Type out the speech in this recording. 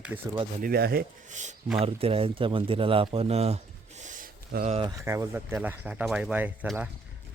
आपली सुरुवात झालेली आहे. मारुतीरायांच्या मंदिराला आपण काय बोलतात त्याला, टाटा बाय बाय. चला.